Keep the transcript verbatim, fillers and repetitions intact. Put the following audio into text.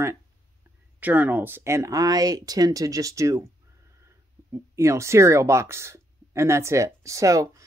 Journals, and I tend to just do, you know, cereal box, and that's it. So